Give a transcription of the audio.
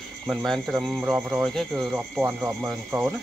មិនមែនត្រឹមរាប់រយទេគឺរាប់ពាន់រាប់ម៉ឺនកូន។